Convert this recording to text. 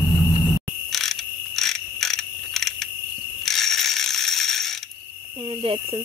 And it's